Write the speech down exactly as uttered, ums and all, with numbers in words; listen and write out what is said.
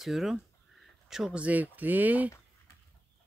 Diyorum. Çok zevkli.